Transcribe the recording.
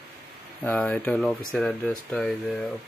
এটা হলো অফিসের অ্যাড্রেসটা, এই যে।